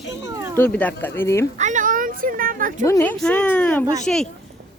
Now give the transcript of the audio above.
Dur bir dakika vereyim. Anne, onun içinden bak. Bu ne? Bir şey çıkıyor bak. Ha, bu şey.